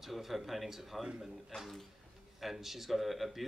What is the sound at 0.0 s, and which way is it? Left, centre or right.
Speech, centre.